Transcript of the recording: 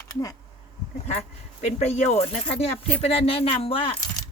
เนี่ย นะคะ เป็นประโยชน์นะคะเนี่ยที่ป้าแนะนำว่า